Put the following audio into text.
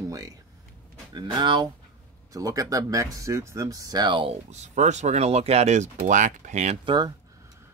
And now, to look at the mech suits themselves. First we're going to look at is Black Panther.